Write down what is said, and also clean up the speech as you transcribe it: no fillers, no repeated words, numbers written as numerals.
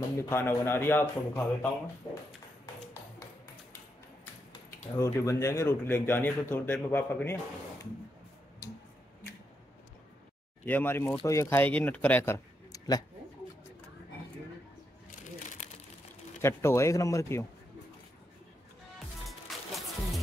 Mummy खाना बना रही है, आपको दिखा देता हूँ मैं। रोटी बन जाएंगे, रोटी लेके जानी है फिर थोड़ी देर में पापा के लिए। ये हमारी मोटो, ये खाएगी नटक्रैकर। ले चट्टो है एक नंबर की हो।